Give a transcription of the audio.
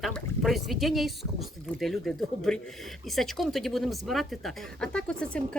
Там произведення искусств буде, люди добрі. І сачком тоді будемо збирати так. А так оце цим.